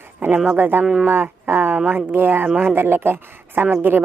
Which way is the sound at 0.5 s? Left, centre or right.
Right.